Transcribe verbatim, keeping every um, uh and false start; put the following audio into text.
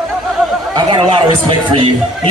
I got a lot of respect for you.